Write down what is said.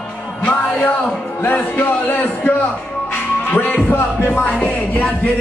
My own. Let's go, let's go. Red cup in my hand, yeah, I did it.